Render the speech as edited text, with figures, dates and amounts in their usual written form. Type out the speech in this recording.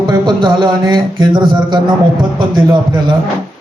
रुपये पण झालं आणि केंद्र सरकारनं मोफत पण दिलं आपल्याला.